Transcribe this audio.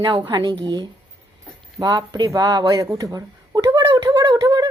না ওখানে গিয়ে। বাপরে বাপ, ওই দেখো, উঠে পড়ো, উঠে পড়ো, উঠে পড়ো, উঠে পড়ো।